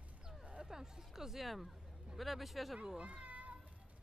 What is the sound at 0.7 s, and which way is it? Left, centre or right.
Hubbub, centre.